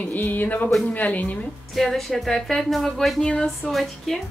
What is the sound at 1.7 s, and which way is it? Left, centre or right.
A woman's voice, centre.